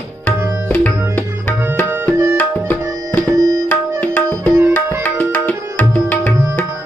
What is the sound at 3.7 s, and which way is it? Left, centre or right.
Tabla, centre.